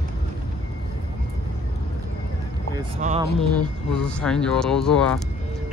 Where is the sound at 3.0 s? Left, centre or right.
Right.